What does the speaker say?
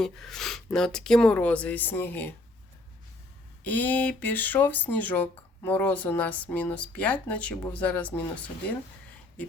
На такі морози і сніги. І пішов сніжок. Мороз у нас мінус 5, наче був, зараз мінус 1. І